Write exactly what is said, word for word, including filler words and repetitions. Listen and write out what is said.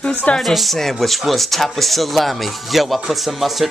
Who's starting? My first sandwich was topped with salami. Yo, I put some mustard.